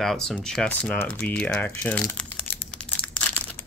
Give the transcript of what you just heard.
Out some Chesnaught V action.